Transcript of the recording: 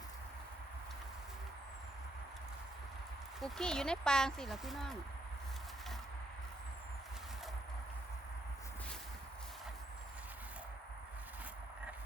คุกกี้อยู่ในป่าสิเหรอพี่น้อง